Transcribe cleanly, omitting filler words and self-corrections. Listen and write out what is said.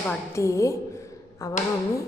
বাদ দিয়ে আবারও আমি।